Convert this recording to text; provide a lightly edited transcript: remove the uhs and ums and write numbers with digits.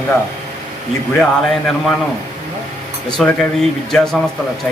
ఈ గుడి ఆలయ నిర్మాణం విశ్వకవి విద్యా సంస్థల.